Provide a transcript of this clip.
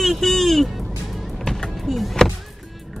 Hi.